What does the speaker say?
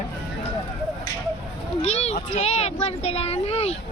গিলছে একবার করে নাই।